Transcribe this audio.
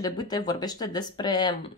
De bâte vorbește despre